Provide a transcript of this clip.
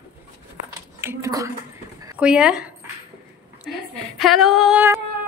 कोई है? हेलो।